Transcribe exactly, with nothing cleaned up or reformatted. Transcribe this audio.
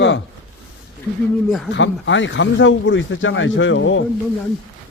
교수님이 하도 감, 아니 감사 후보로 있었잖아요, 저요. 뭐 난.